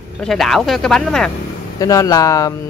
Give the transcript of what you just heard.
Nó sẽ đảo cái bánh đó mà. Cho nên là.